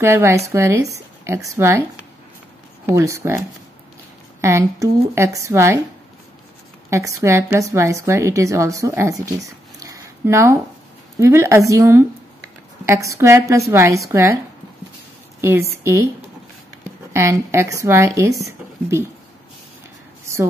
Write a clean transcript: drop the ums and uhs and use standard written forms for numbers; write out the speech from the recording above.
Square y square is xy whole square, and 2xy x square plus y square, it is also as it is. Now we will assume x square plus y square is A and xy is B. So